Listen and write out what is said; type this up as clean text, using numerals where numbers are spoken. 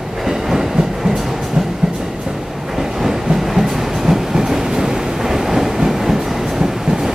(no speech)